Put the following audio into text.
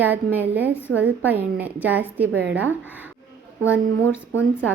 ಆದಮೇಲೆ ಸ್ವಲ್ಪ ಎಣ್ಣೆ, ಜಾಸ್ತಿ ಬೇಡ, ಒಂದು 3 ಸ್ಪೂನ್ ಸಾಕು.